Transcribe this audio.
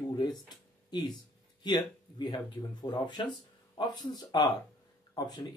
Rest is. Here we have given four options. Options are option